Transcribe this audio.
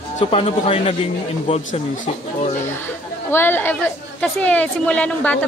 So paano po kayo naging involved sa music or Well, kasi simula nung bata